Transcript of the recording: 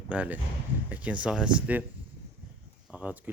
Bəli, əkin sahəsidir. Ağac.